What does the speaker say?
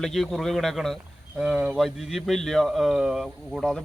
കുറുകെ വീണേക്കാണ്. വൈദ്യുതി ഇപ്പം ഇല്ല. കൂടാതെ.